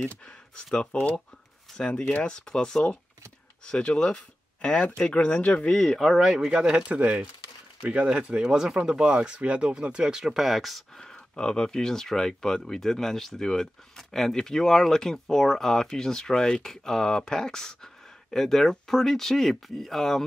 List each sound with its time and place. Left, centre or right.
0.6 s speech: centre
5.9 s speech: centre
6.4 s speech: centre
8.5 s speech: centre
11.0 s speech: centre